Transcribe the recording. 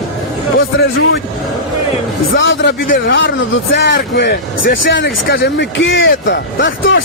Пострижуть. Завтра підеш гарно до церкви. Священик скаже: "Микита, та хто ж